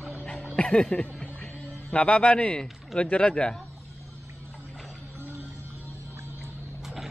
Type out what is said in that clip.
Nggak apa-apa nih, luncur aja.